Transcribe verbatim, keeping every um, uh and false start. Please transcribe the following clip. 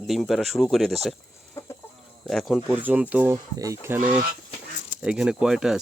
ডিম পাড়া শুরু করে দিয়েছে। এখন পর্যন্ত এইখানে এইখানে কয়টা?